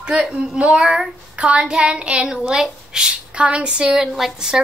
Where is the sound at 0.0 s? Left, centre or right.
Centre.